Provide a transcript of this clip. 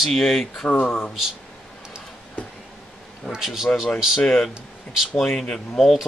Bezier curves, which is, as I said, explained in